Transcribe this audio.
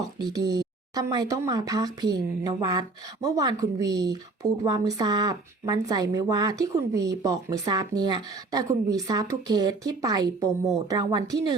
อกดีๆ ทำไมต้องมาพาดพิงณวัฒน์เมื่อวานคุณวีพูดว่าไม่ทราบ มั่นใจไหมว่าที่คุณวีบอกไม่ทราบเนี่ย แต่คุณวีทราบทุกเคสที่ไปโปรโมทรางวัลที่